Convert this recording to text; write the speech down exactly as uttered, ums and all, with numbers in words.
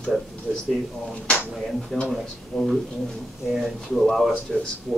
That the state-owned landfill and explore, and, and to allow us to explore.